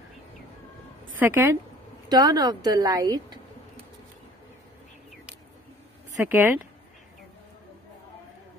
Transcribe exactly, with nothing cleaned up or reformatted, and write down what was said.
Second, turn off the light. Second.